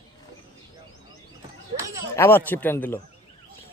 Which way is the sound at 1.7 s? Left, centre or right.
Right.